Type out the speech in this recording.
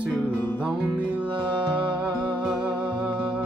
To the lonely love.